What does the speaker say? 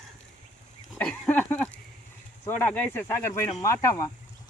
Soda ગઈ છે સાગરભાઈના માથામાં.